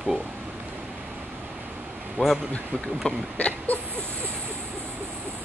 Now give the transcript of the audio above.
For? What happened? Look at my man.